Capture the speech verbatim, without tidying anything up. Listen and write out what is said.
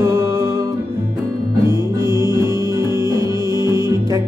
มี แค่